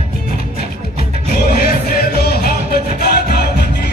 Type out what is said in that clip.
लोहे से लोहा बजता था।